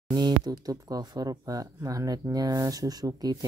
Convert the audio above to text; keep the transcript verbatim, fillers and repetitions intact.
Ini tutup cover bak magnetnya Suzuki.